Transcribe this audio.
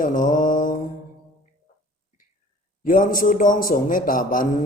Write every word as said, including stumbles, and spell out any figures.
เนาะ ย้อนสู้ดองส่งเมตตาบัน